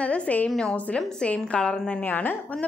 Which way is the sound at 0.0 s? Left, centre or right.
Left.